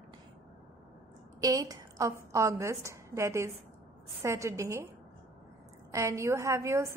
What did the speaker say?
8th of August, that is Saturday, and you have your